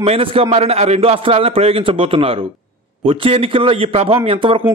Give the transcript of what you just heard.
Minus గా మారిన ఆ రెండు అస్త్రాలను ప్రయోగించబోతున్నారు. వచ్చే ఎన్నికల్లో ఈ ప్రభావం ఎంతవరకు